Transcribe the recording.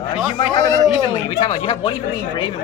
You might have another evenly. Wait, time out. You have one evenly engraved and